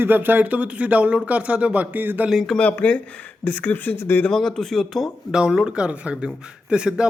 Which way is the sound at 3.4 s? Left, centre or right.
Left.